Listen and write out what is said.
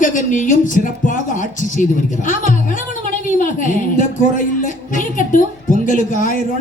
கன்னியும் சிறப்பாக ஆட்சி செய்து வருகிறார். ஆமா, கணவனும் மனைவியுமாக. எந்த குறை இல்லை. இருக்கட்டும். பொங்கலுக்கு 1000 ரூபாய்.